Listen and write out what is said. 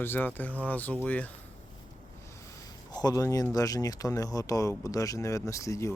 Взяти газової. Походу, ні, навіть ніхто не готовив, бо навіть не видно слідів.